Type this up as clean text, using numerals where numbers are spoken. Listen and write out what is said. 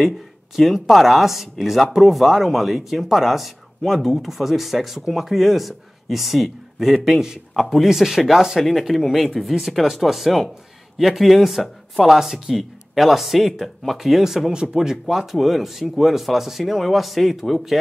Que amparasse, eles aprovaram uma lei que amparasse um adulto fazer sexo com uma criança. E se, de repente, a polícia chegasse ali naquele momento e visse aquela situação e a criança falasse que ela aceita, uma criança, vamos supor, de 4 anos, 5 anos, falasse assim: "Não, eu aceito, eu quero."